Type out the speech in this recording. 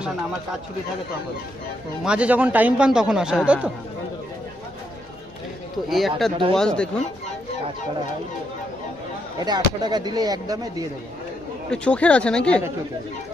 না, আমার কাজ ছুটি থাকে তখন। মাঝে যখন টাইম পান তখন আসা হয়, তাই তো? তো এই একটা দোয়াজ দেখুন, কাজ করা হয়। এটা 800 টাকা দিলে একদমই দিয়ে দেবো। একটু চোখের আছে নাকি? এটা চোখের।